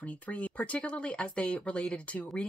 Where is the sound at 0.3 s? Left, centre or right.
Left.